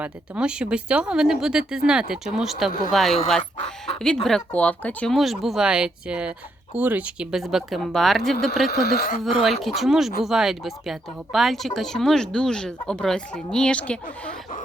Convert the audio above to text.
Тому що без цього ви не будете знати, чому ж так буває у вас відбраковка, чому ж бувають курочки без бакенбардів, до прикладу, фаворольки, чому ж бувають без п'ятого пальчика, чому ж дуже оброслі ніжки.